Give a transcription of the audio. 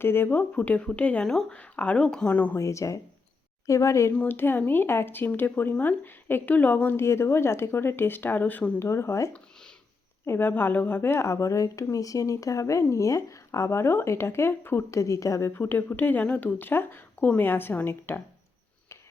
দেবো, ফুটে ফুটে যেন আরও ঘন হয়ে যায়। এবার এর মধ্যে আমি এক চিমটে পরিমাণ একটু লবণ দিয়ে দেবো, যাতে করে টেস্টটা আরও সুন্দর হয়। এবার ভালোভাবে আবারও একটু মিশিয়ে নিতে হবে, নিয়ে আবারও এটাকে ফুটতে দিতে হবে, ফুটে ফুটে যেন দুধটা কমে আসে অনেকটা।